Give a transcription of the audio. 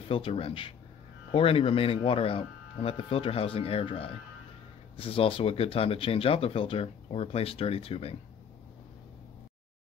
Filter wrench. Pour any remaining water out and let the filter housing air dry. This is also a good time to change out the filter or replace dirty tubing.